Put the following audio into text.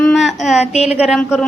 तेल गरम करून.